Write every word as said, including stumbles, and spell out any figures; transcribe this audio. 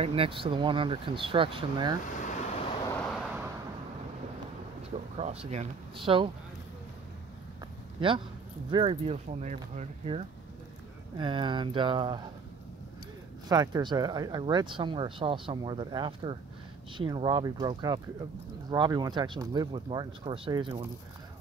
Right next to the one under construction there. Let's go across again. So, yeah, very beautiful neighborhood here. And uh, in fact, there's a, I, I read somewhere, saw somewhere that after she and Robbie broke up, Robbie went to actually live with Martin Scorsese when